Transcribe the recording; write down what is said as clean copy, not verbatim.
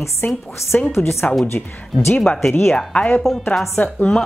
100% de saúde de bateria, a Apple traça uma